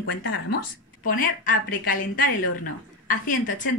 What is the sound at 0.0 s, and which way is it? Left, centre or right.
A woman's voice, left.